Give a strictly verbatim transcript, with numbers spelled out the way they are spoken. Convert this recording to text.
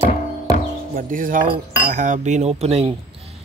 But this is how I have been opening.